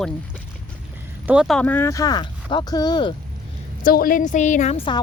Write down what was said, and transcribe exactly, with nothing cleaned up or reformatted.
ตัวต่อมาค่ะก็คือ จุลินทรีย์น้ำซาว